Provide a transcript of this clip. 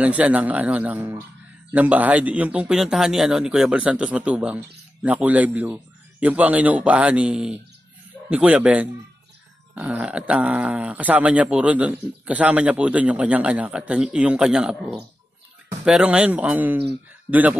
Lang siya ng bahay. Yung pong pinuntahan ni Kuya Val Santos Matubang na kulay blue. Yun po ang inuupahan ni Kuya Ben. At kasama niya po doon yung kanyang anak at yung kanyang apo. Pero ngayon mukhang doon na po.